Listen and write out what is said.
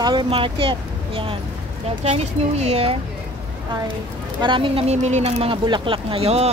Flower market. Yan. Dahil Chinese New Year ay maraming namimili ng mga bulaklak ngayon.